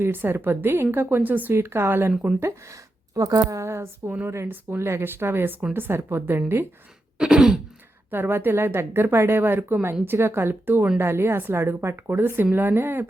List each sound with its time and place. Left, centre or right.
0.0 s a woman's voice: right
1.5 s speech: right
3.2 s speech: right
3.6 s speech: right
4.4 s a woman's voice: right
7.2 s throat clearing: centre
8.1 s a woman's voice: right